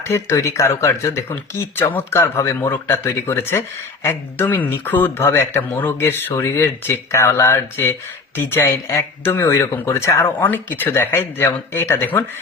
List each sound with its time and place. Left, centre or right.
0.0 s a man's voice: left